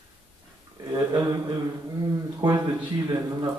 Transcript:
Un juez de Chile en una